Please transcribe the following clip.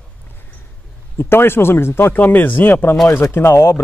Então é isso, meus amigos. Então aqui uma mesinha para nós aqui na obra.